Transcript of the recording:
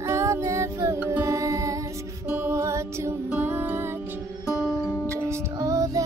I'll never ask for too much. Just all that.